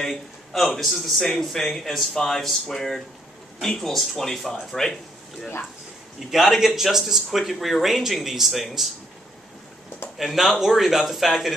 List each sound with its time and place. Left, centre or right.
0.0 s a man's voice: centre
1.2 s speech: centre
6.1 s speech: centre
10.1 s speech: centre